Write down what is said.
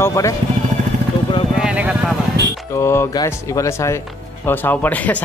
চাব পাৰে। তো এনেকা চাবা। তো গাইছ, ইফালে চাব পাৰে।